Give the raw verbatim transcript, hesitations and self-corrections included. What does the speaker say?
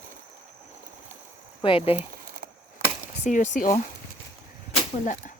Pwede. Kasi you see, oh. Wala.